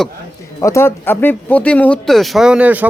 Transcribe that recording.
অর্থাৎ আপনি প্রতি মুহূর্তে শয়নে।